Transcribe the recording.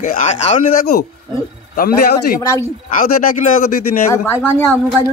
ଆଉନି ତାକୁ? ତମ ଦି ଆଉଛି? ଆଉ ଥରେ ଡାକିଲ, 1 2 3 1। କହିବାନି ଆଉ ମୁଁ କହିଲି।